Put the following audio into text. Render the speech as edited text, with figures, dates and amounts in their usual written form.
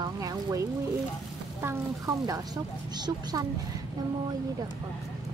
Ngạ quỷ, quy y tăng không đọa súc sanh. Nam mô A Di Đà Phật.